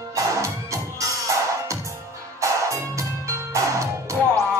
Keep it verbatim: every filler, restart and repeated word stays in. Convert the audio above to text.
哇！